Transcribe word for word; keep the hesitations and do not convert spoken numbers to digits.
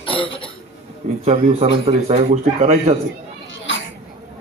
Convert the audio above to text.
तीन चार दिवसानंतर हे सगळ्या गोष्टी करायच्याच आहे.